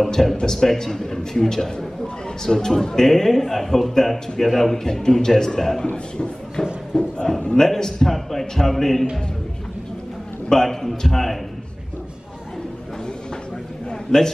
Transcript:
Long-term perspective and future. So today, I hope that together we can do just that. Let us start by traveling back in time. Let's